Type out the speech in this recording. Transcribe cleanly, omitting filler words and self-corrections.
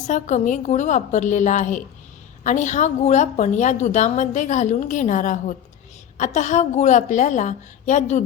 कमी गूळ वापरलेला आहे आणि हा गूळ आपण या दुधामध्ये घालून घेणार आहोत. आता हा गूळ आपल्याला या दूध.